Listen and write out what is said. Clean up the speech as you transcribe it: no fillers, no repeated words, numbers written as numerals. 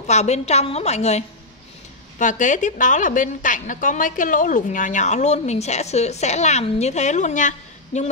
Vào bên trong đó mọi người. Và kế tiếp đó là bên cạnh nó có mấy cái lỗ lủng nhỏ nhỏ luôn, mình sẽ làm như thế luôn nha. Nhưng